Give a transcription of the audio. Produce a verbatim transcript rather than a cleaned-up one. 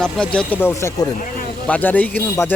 আপনার যেহেতু ব্যবসা করেন, বাজারেই কিনেন, বাজারে।